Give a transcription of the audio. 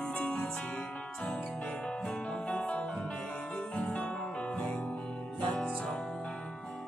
之前唱了，我喜歡你，已好另一種。